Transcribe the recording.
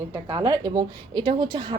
একটা কালার এবং এটা হচ্ছে।